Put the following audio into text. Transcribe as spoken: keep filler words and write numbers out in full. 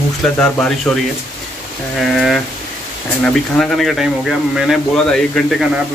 मूसलाधार बारिश हो रही है एंड अभी खाना खाने का टाइम हो गया। मैंने बोला था एक घंटे का नैप।